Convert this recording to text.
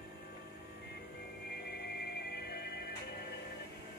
(no speech)